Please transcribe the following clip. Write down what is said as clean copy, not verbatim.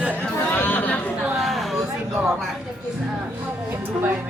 สุดหล่อมาก เห็นดูไบไหม